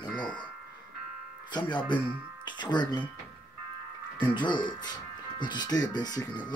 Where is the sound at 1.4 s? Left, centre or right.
Left.